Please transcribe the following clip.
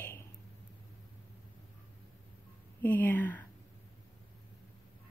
Yeah.